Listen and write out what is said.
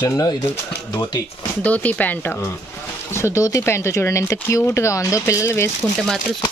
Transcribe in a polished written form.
ఇది dhoti. Dhoti pant. So dhoti pant చూడండి ఎంత క్యూట్గా ఉందో, పిల్లలు వేసుకుంటే మాత్రం.